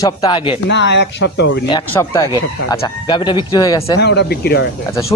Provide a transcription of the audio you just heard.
সপ্তাহ আগে? না, এক সপ্তাহ হবে না। এক সপ্তাহ আগে। আচ্ছা, গাভীটা বিক্রি হয়ে গেছে? হ্যাঁ, ওটা বিক্রি হয়ে গেছে। আচ্ছা।